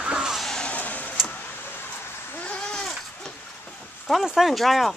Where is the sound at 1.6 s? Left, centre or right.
Left.